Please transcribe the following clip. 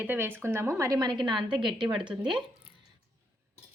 అయితే వేసుకుందాము. మరి మనకి నానితే గట్టి పడుతుంది.